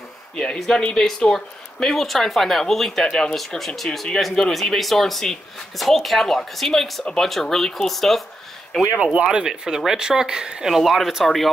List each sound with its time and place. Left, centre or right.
0.6 s speech: centre
3.1 s speech: centre
3.3 s speech: centre
9.0 s speech: centre